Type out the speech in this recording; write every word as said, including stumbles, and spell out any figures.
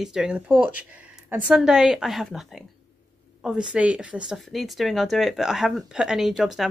Needs doing in the porch. And Sunday I have nothing. Obviously, if there's stuff that needs doing, I'll do it, but I haven't put any jobs down.